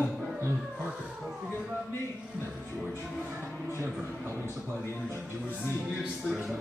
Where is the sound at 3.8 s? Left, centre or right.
Right.